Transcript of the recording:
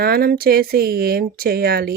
స్నానం చేసి ఏం చేయాలి?